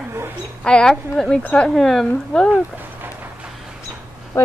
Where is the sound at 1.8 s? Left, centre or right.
Centre.